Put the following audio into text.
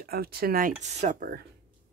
Of tonight's supper.